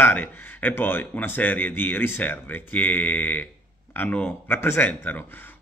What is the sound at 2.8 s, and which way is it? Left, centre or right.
A man's voice, left.